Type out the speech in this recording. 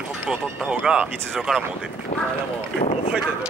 トップを取った方が一女からモテる。あ、でも覚えてる。